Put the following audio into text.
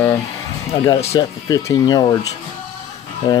I got it set for 15 yards.